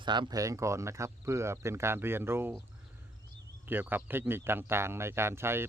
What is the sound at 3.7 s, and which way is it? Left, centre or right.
Speech, centre.